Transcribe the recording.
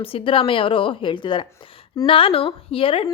ಸಿದ್ದರಾಮಯ್ಯ ಅವರು ಹೇಳ್ತಿದ್ದಾರೆ. ನಾನು ಎರಡನೇ.